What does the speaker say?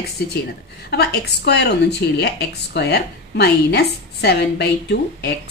Next ചെയ്യുന്നത്. അപ്പൊ X square ഒന്നും ചെയ്യില്ല. X square minus 7 by 2 x.